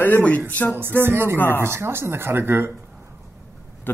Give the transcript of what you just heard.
でも行っちゃってんのか。セーリングぶちかましてんね、軽く。